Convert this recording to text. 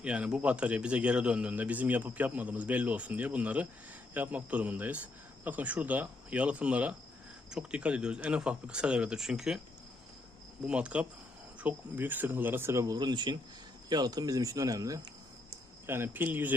Yani bu batarya bize geri döndüğünde bizim yapıp yapmadığımız belli olsun diye bunları yapmak durumundayız. Bakın şurada yalıtımlara çok dikkat ediyoruz. En ufak bir kısa devredir çünkü bu matkap çok büyük sıkıntılara sebep olur. Onun için yalıtım bizim için önemli. Yani pil yüzeyi.